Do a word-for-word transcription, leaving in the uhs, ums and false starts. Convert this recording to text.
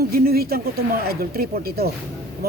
Ginuhitan ko ito mga idol, three fourth ito.